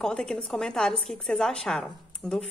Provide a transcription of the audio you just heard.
Conta aqui nos comentários o que que vocês acharam do